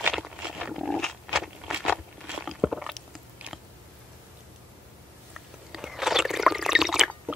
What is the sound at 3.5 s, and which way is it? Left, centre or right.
Chewing, right.